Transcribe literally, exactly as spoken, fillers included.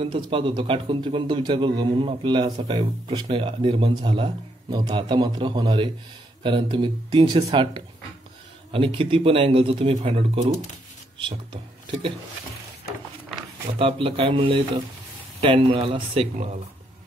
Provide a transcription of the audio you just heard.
पर्यंतच पाहत होतो, काटकोन त्रिकोण तो विचार करत होतो, म्हणून आपल्याला असा काही प्रश्न निर्माण झाला नव्हता. आता मात्र होणार आहे, कारण तुम्ही तीनशे साठ आणि किती पण अँगलचं तुम्ही फाइंड आउट करू शकता. ठीक आहे, आता आपल्याला काय मिळलं इथं? टॅन मिळाला, सेक मिळाला.